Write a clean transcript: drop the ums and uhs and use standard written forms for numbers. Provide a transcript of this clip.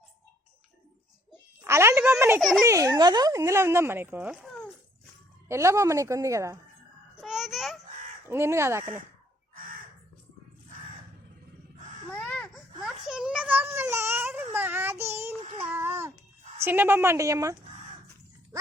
అలాంటి బొమ్మ నీకుంది. ఇంకోదు ఇందులో ఉందమ్మా నీకు. ఎల్లో బొమ్మ నీకుంది కదా. నిన్ను కాదు అక్కనే. మా చిన్న బొమ్మ లేదు మా దీంట్లో. చిన్న బొమ్మ అంటే అమ్మా.